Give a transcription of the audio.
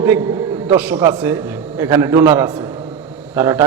দিক দর্শক আছে, এখানে ডোনার আছে, তারা।